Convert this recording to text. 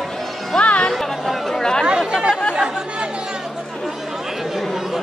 Juan!